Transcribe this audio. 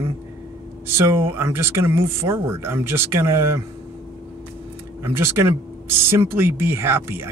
So I'm just going to move forward. I'm just going to simply be happy.